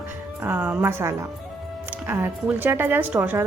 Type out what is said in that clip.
মশালা। আর কুলচাটা just অসাধারণ।